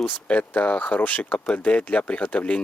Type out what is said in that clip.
Это хороший КПД для приготовления.